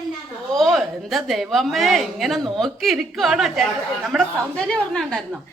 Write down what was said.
ഓ എന്താ ദൈവമേ, ഇങ്ങനെ നോക്കിയിരിക്കുവാണോ ചേട്ടൻ? നമ്മുടെ സൗന്ദര്യം പറഞ്ഞുണ്ടായിരുന്നോ?